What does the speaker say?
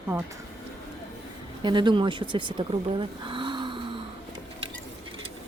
От. Я не думаю, що це всі так робили.